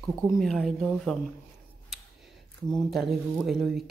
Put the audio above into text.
Coucou Mirai Love, comment allez-vous et le week-end?